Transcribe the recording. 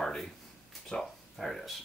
Party. So there it is.